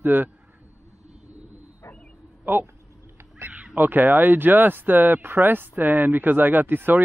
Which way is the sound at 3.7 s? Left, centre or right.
Right.